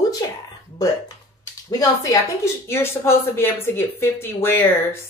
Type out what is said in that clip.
Ooh, child. But we gonna see. I think you're supposed to be able to get 50 wears.